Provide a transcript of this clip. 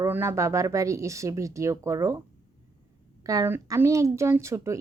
না বাবার বাড়ি এসে ভিডিও করো, কারণ আমি একজন ছোট।